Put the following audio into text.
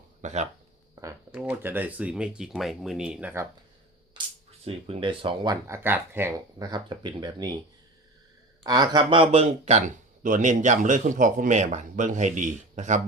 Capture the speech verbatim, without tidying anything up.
นะครับอ่ะโอ้จะได้ซื้อเมจิกใหม่มือนี้นะครับ ซื้อเพิ่งได้ สอง วันอากาศแห้งนะครับ จะเป็นแบบนี้ อ่าครับมาเบิ่งกันตัวเน้นย้ำเลยคุณพ่อคุณแม่บ้านเบิ่งให้ดีนะครับ